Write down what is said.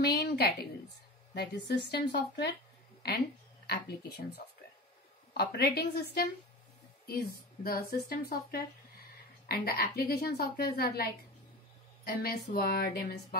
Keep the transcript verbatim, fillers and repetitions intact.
Main categories, that is system software and application software. Operating system is the system software and the application softwares are like M S Word, M S